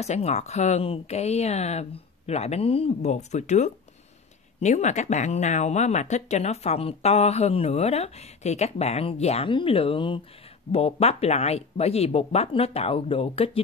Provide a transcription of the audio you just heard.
Sẽ ngọt hơn cái loại bánh bột vừa trước. Nếu mà các bạn nào mà thích cho nó phồng to hơn nữa đó thì các bạn giảm lượng bột bắp lại, bởi vì bột bắp nó tạo độ kết dính.